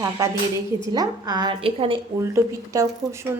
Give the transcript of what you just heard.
ঢাকা দিয়ে রেখেছিলাম। আর এখানে উল্টো পিঠটাও খুব সুন্দর।